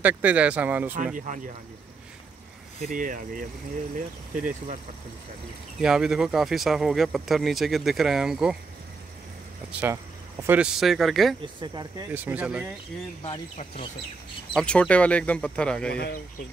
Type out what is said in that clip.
टकते जाए सामान उसमें। हाँ जी, हाँ जी, हाँ जी। फिर ये आ गई, अब ये लिया, फिर इसके बाद पत्थर बिछा दिए। यहाँ भी देखो काफ़ी साफ हो गया, पत्थर नीचे के दिख रहे हैं हमको। अच्छा, और फिर इससे करके इससे करके इसमें चला ये बारीक पत्थरों से। अब छोटे वाले एकदम पत्थर आ गए ये।